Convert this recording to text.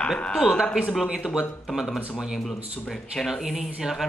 Betul, tapi sebelum itu buat teman-teman semuanya yang belum subscribe channel ini, silakan.